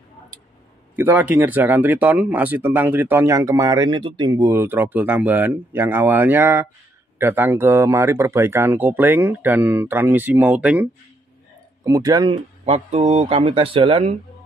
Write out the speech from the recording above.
Kita lagi ngerjakan Triton, masih tentang Triton yang kemarin itu timbul trouble tambahan. Yang awalnya datang ke mari perbaikan kopling dan transmisi mounting. Kemudian waktu kami tes jalan,